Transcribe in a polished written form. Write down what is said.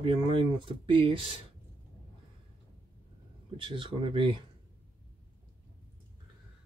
Be in line with the base, which is going to be